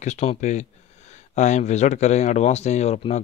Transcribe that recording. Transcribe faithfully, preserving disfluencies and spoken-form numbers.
किस्तों पे आएँ, विज़िट करें, एडवांस दें और अपना।